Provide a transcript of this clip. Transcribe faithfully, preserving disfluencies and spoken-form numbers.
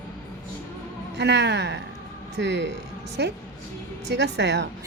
하나, 둘, 셋 찍었어요.